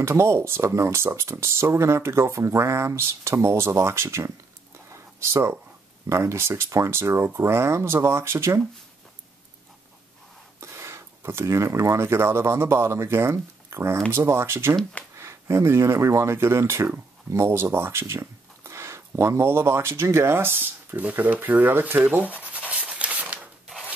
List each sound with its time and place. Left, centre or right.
0.0 s speech: right
4.8 s a sound: right
6.0 s speech: right
10.6 s speech: right
14.8 s speech: centre
15.1 s speech: right; by 23.5 s centre